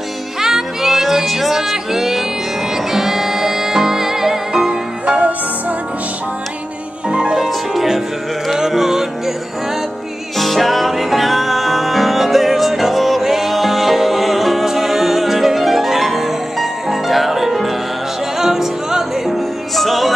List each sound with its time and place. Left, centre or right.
0.4 s music: centre
5.0 s music: right
7.1 s music: right
7.3 s music: centre
10.3 s music: centre